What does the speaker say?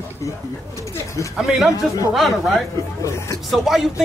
I mean, I'm just Piranha, right? So why you think